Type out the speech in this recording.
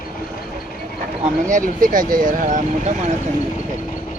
આ મને યાર લૂંટી ખાઈ જાય યાર. હા, મોટા માણસ એમ લૂંટી ખાઈ જાય.